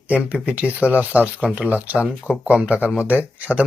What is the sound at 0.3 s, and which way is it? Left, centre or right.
Speech, right.